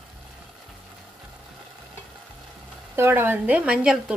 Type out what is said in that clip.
இதோட வந்து மஞ்சள் தூள்.